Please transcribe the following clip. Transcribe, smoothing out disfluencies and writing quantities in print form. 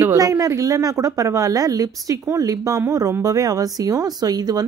Lip liner இல்லைன்னா கூட பரவாயில்ல, லிப்ஸ்டிக்கும் லிப் பாமும் ரொம்பவே அவசியம். ஸோ இது வந்து